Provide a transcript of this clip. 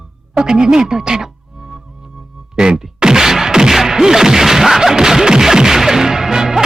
ఒక నిర్ణయంతో వచ్చాను. ఏంటి?